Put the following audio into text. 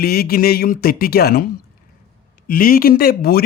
ലീഗിനെയും തെറ്റിക്കാനും ലീഗിന്റെ.